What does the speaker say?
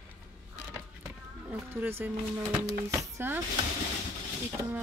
Które zajmują mało miejsca. I tu